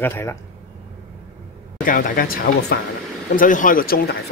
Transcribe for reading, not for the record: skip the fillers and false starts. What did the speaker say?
家睇啦，教大家炒個飯啦。咁首先開個中大火。